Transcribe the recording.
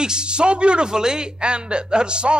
So beautifully, and her song.